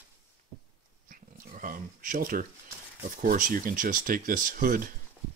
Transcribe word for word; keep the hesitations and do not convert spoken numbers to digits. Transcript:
um, shelter, of course you can just take this hood.